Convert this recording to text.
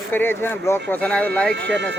કરીએ છીએ અને બ્લોગ પસંદ આવે લાઈક, શેર અને.